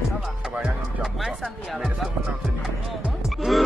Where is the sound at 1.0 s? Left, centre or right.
Centre.